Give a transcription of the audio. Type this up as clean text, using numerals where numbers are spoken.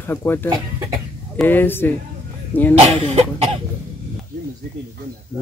Khakwa ta, ese niye nali engo.